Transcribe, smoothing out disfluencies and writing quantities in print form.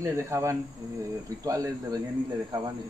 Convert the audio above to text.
Le dejaban rituales, le venían y le dejaban.